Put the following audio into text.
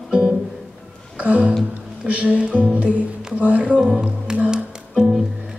Как же ты, ворона?